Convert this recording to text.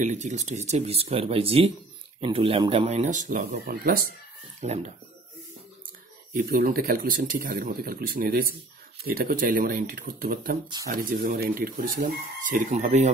Is equals to এসেছে v square by g into lambda minus log of one plus lambda. এই প্রবলেমটা calculation ঠিক আগের মতো ক্যালকুলেশন রয়েছে। তো এটাকেও চাইলে আমরা ইন্টিগ্রেট করতে পারতাম, আগে যেভাবে আমরা ইন্টিগ্রেট করেছিলাম সেরকমভাবেই হবে।